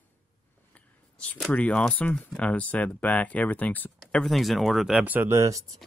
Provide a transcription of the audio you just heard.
It's pretty awesome. I would say at the back, everything's in order. The episode list.